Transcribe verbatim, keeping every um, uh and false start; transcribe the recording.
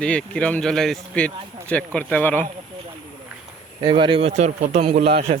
দিয়ে কিরম জলের স্পিড চেক করতে পারো। এবার এবছর প্রথমগুলো আসে।